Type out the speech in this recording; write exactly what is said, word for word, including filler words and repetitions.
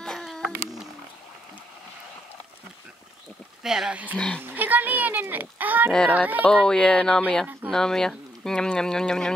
Veera Veera, että oh yeah, namia, namia. Njam, njam, njam, njam, njam.